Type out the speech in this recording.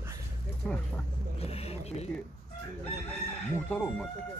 Peki muhtar olmak.